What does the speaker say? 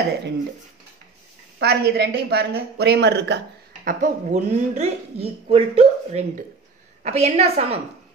அது 2. பாருங்க, இது ரெண்டையும் பாருங்க, ஒரே மாதிரி இருக்கா? அப்போ 1 = 2. அப்போ என்ன சமம்?